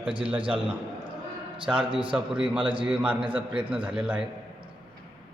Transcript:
जिल्हा जालना. 4 दिवसापूर्वी मला जीवे मारण्याचा प्रयत्न झालेला आहे.